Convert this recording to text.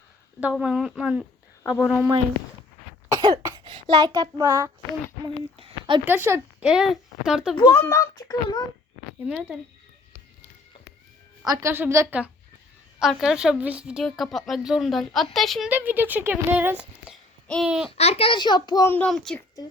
Dalmayı unutmayın. Abone olmayı Like atma. unutmayın. Arkadaşlar karta videosu. Puandan çıkıyor lan. Yemin ederim. Arkadaşlar bir dakika. Arkadaşlar biz videoyu kapatmak zorundayız. Hatta şimdi de video çekebiliriz. Arkadaşlar puandan çıktı.